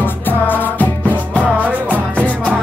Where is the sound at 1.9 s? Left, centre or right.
Right.